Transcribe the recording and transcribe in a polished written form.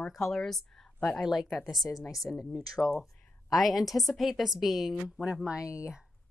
Colors, but I like that this is nice and neutral. I anticipate this being one of my